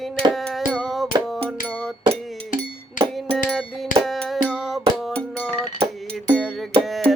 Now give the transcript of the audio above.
দিনে অবনতি, দিনে দিনে অবনতি, দেশ।